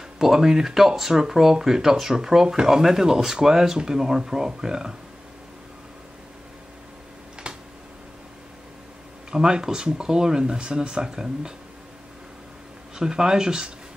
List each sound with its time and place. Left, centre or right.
0.2 s speech: centre
7.5 s tick-tock: right
9.3 s speech: centre
12.9 s speech: centre